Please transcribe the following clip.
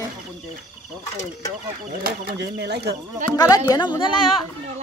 Nqa lub diav no mus thiaj laib os.